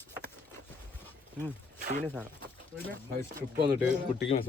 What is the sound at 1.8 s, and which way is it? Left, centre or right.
Speech, right.